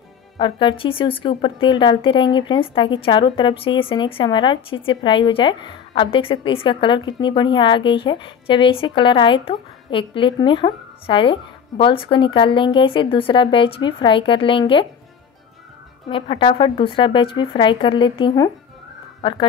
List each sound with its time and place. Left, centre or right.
0.4 s speech: centre
16.1 s speech: left